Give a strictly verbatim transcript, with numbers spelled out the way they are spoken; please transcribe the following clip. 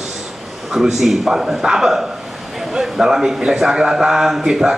kerusi parlimen. Tak apa. Dalam election akan datang kita.